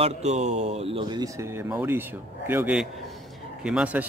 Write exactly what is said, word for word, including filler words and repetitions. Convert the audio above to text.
Comparto lo que dice Mauricio. Creo que, que más allá